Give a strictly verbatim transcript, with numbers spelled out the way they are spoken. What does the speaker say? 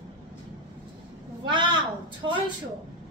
Wow, ছয়শো।